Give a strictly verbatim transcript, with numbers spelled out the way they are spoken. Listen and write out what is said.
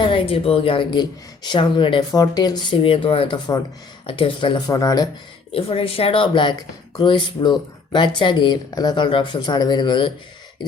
റേഞ്ചിൽ പോവുകയാണെങ്കിൽ ഷവോമിയുടെ fourteen C V എന്ന് പറയുന്ന ഫോൺ അത്യാവശ്യം നല്ല ഫോണാണ്. ഈ ഫോണിൽ Shadow Black, Cruise Blue, Matcha Green എന്ന കളർ ഓപ്ഷൻസ് ആണ് വരുന്നത്.